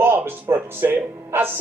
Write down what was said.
Are, Mr. Perfect Sale. I